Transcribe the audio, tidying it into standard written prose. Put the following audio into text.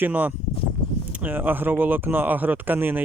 Агроволокна, агротканини.